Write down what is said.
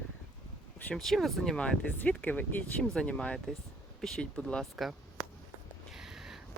В общем, чим ви займаєтесь? Звідки ви і чим займаєтесь? Пишіть, будь ласка.